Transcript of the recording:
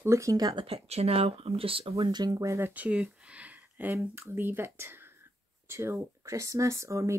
Looking at the picture now, I'm just wondering whether to leave it till Christmas or maybe.